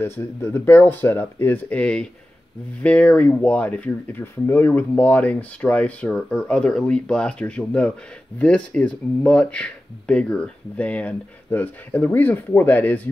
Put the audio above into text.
The barrel setup is a very wide. If you're familiar with modding Stryfes or other elite blasters, you'll know this is much bigger than those. And the reason for that is